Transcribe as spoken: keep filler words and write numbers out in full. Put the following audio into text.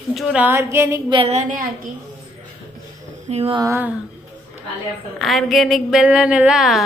ಒಂಚೂರು ಆರ್ಗ್ಯಾನಿಕ್ ಬೆಲ್ಲನೇ ಹಾಕಿ. ನೀವು ಆರ್ಗ್ಯಾನಿಕ್ ಬೆಲ್ಲನೆಲ್ಲ.